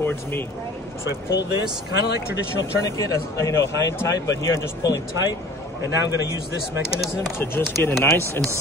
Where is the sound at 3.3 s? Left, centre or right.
Left.